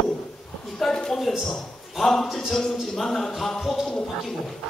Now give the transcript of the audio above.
이까지 오면서 반물질, 전물질이 만나가 다 포톤으로 바뀌고.